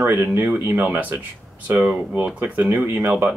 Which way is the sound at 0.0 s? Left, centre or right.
Right.